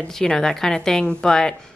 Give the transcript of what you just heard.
you know, that kind of thing. But